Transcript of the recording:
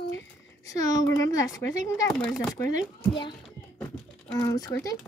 So remember that square thing we got? Where's that square thing? Yeah. Square thing?